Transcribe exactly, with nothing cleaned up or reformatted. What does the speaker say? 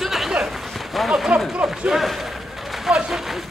اضرب اضرب.